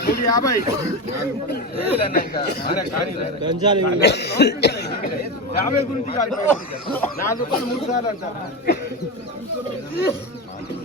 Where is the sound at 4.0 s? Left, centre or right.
Left.